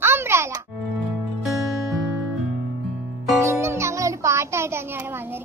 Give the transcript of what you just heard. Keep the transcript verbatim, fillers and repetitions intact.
Umbrella. ഇന്നും ഞങ്ങളൊരു പാട്ടായിട്ട് തന്നെയാണ് വന്നിരിക്കുന്നത്.